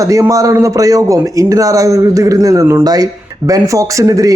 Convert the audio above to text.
ചതിയന്മാരാണെന്ന പ്രയോഗവും ഇന്ത്യൻ ആരാധകരിൽ നിന്നുണ്ടായി. ബെൻ ഫോക്സിനെതിരെ